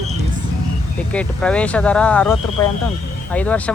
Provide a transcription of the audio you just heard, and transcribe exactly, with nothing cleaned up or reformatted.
Ticket ಪ್ರವೇಶ ದರ ಅರವತ್ತು ರೂಪಾಯಿ ಅಂತ ಉಂಟು. ಐದು ವರ್ಷ.